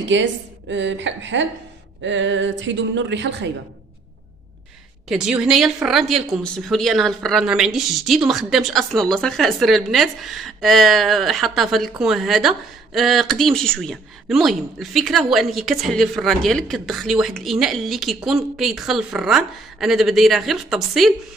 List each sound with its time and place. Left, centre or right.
0.1 s a woman's voice: right
5.0 s speech: centre